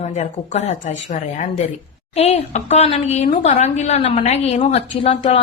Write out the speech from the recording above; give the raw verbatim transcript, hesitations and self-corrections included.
ಒಂದೆರಡು ಕುಕ್ಕರ್ ಹಚ್ಚ ಐಶ್ವರ್ಯ ಅಂದೆರಿ. ಏ ಅಕ್ಕ, ನನ್ಗೆ ಏನೂ ಬರಂಗಿಲ್ಲ, ನಮ್ಮ ಮನ್ಯಾಗ ಏನೂ ಹಚ್ಚಿಲ್ಲ ಅಂತೇಳ.